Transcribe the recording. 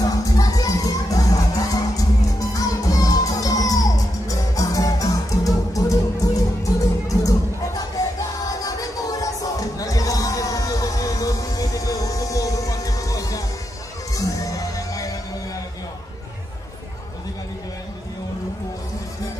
Música di Joel, un grupo especial.